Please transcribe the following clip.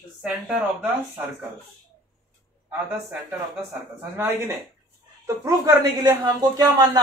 Center of the circle, are the center of the circle. समझ में आ रही कि नहीं? तो प्रूव करने के लिए हमको क्या मानना?